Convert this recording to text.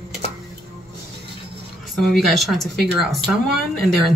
Some of you guys trying to figure out someone and their